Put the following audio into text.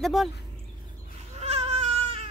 The ball.